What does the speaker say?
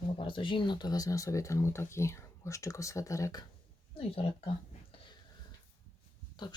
Było bardzo zimno, to wezmę sobie ten mój taki płaszczyko sweterek. No i torebka.